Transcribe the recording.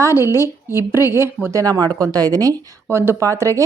ನಾನಿಲ್ಲಿ ಇಬ್ಬರಿಗೆ ಮುದ್ದೆನ ಮಾಡ್ಕೊತಾ ಇದ್ದೀನಿ. ಒಂದು ಪಾತ್ರೆಗೆ.